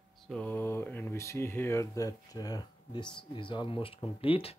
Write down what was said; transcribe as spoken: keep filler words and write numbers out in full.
So, and we see here that uh, this is almost complete.